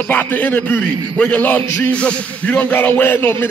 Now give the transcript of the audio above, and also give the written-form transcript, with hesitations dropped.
About the inner beauty. When you love Jesus, you don't got to wear no mini.